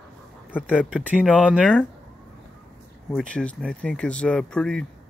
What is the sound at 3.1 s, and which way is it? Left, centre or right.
Speech, centre.